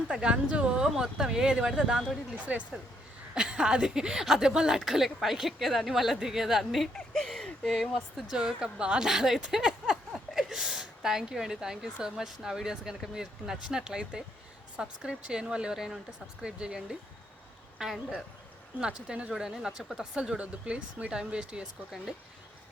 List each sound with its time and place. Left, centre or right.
0.1 s speech: centre
2.4 s a woman's voice: right; by 8.2 s centre
8.3 s speech: centre